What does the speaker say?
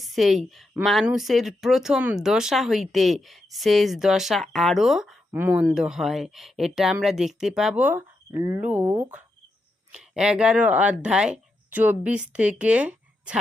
সেই মানুষের প্রথম দশা হইতে শেষ দশা আরও মন্দ হয়। এটা আমরা দেখতে পাবো লূক 11 অধ্যায় 24 থেকে।